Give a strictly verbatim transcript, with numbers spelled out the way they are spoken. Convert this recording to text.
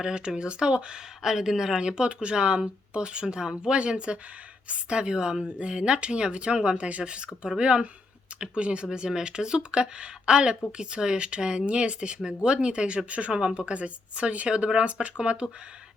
Parę rzeczy mi zostało, ale generalnie podkurzałam, posprzątałam w łazience, wstawiłam y, naczynia, wyciągłam, także wszystko porobiłam. Później sobie zjemy jeszcze zupkę, ale póki co jeszcze nie jesteśmy głodni, także przyszłam Wam pokazać, co dzisiaj odebrałam z paczkomatu.